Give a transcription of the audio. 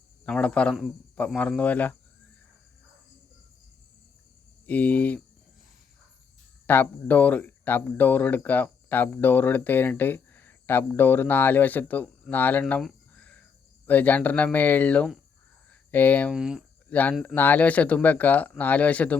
നമ്മുടെ മറന്നുപോയല്ലോ, ഈ tap door എടുക്കുക. ടാപ്പ് ഡോർ എടുത്ത് കഴിഞ്ഞിട്ട് ടാപ്പ് ഡോറ് നാല് വശത്തും നാലെണ്ണം, രണ്ടെണ്ണം മേളിലും നാല് വശത്തും വെക്കുക. നാല് വശത്തും.